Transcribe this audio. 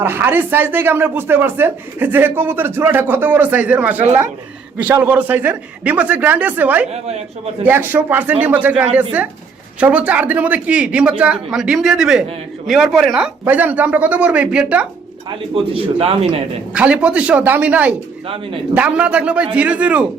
আর হাড়ির সাইজ দেখে আপনারা বুঝতে পারছেন যে কবুতর জোড়াটা কত বড় সাইজের, মাশাআল্লাহ বিশাল বড় সাইজের। ডিম বাচ্চা গ্যারান্টি আছে ভাই? হ্যাঁ ভাই, 100%। 100% ডিম বাচ্চা গ্যারান্টি আছে। সর্বোচ্চ 8 দিনের মধ্যে কি ডিম বাচ্চা মানে ডিম দিয়ে দিবে? হ্যাঁ, 100%। নেওয়ার পরে না ভাইজান দামটা কত পড়বে এই বিয়েরটা? খালি 2500, দামই নাই রে। খালি 2500, দামই নাই। দামই নাই তো। দাম না থাকলে ভাই 0 0।